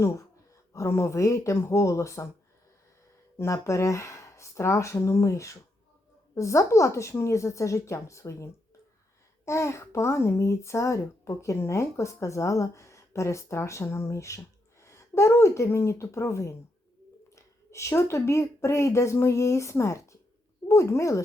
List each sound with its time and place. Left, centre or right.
0.7 s speech: left
3.3 s speech: left
9.5 s speech: left